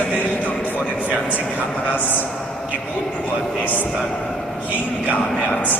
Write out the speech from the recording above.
Welt und vor den Fernsehkameras geboten worden ist an Jinga Merz.